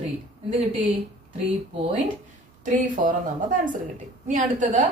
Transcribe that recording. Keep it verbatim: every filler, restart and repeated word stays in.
എന്ത് കിട്ടി? Three point three four എന്ന് നമുക്ക് ആൻസർ കിട്ടി. ഇനി അടുത്തത്.